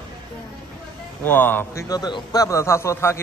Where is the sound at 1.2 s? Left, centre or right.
Centre.